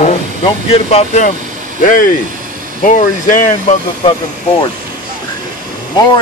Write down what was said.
Don't forget about them. Hey, Maury's and motherfucking Forces.